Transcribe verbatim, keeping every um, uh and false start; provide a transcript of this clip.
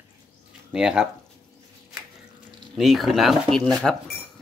เนี่ยครับ นี่คือน้ำกินนะครับ